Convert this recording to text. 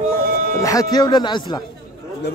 الحاتيه ولا العزلة؟